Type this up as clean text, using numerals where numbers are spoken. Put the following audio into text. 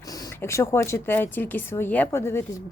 Якщо хочете тільки своє подивитись,